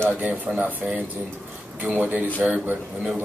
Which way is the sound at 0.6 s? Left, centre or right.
Right.